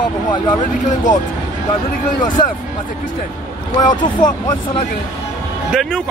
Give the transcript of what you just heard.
Bible ho a, you are ridiculing God. You are ridiculing yourself as a Christian. Wɔyɛ ɔtorofoɔ, wɔnsesa n'adwene. The new.